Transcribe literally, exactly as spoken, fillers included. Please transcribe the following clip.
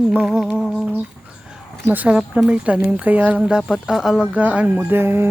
Mo. Masarap na may tanim, kaya lang dapat aalagaan mo din.